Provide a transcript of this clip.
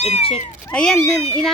Incheck. Ayan, ina.